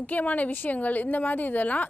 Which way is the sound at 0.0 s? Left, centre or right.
Left.